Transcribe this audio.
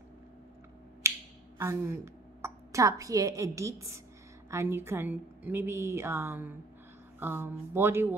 And tap here, edit, and you can maybe body.